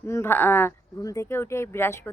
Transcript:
ঘুম থেকে উঠে ব্রাশ।